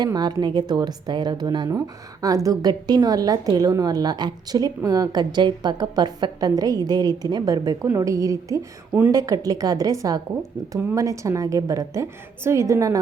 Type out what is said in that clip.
ಮಾರನೆಗೆ ತೋರಿಸ್ತಾ ಇರೋದು ನಾನು. ಅದು ಗಟ್ಟಿನೂ ಅಲ್ಲ, ತೆಳುನೂ ಅಲ್ಲ. ಆ್ಯಕ್ಚುಲಿ ಕಜ್ಜಾಯದ ಪಾಕ ಪರ್ಫೆಕ್ಟ್ ಅಂದರೆ ಇದೇ ರೀತಿಯೇ ಬರಬೇಕು. ನೋಡಿ, ಈ ರೀತಿ ಉಂಡೆ ಕಟ್ಟಲಿಕ್ಕಾದರೆ ಸಾಕು, ತುಂಬಾ ಚೆನ್ನಾಗೇ ಬರುತ್ತೆ. ಸೊ ಇದನ್ನು ನಾವು.